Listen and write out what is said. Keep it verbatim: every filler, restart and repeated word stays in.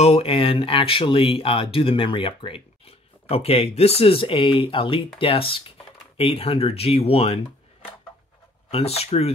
And actually uh, do the memory upgrade. Okay, this is a EliteDesk eight hundred G one. Unscrew